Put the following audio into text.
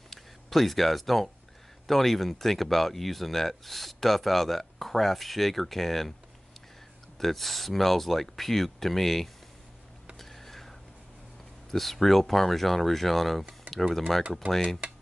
Please, guys, don't even think about using that stuff out of that Kraft shaker can that smells like puke to me. This is real Parmigiano Reggiano over the microplane.